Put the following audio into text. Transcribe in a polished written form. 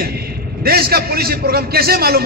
देश का policy programme कैसे मालूम?